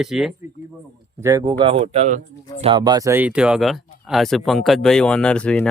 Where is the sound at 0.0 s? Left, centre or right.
Centre.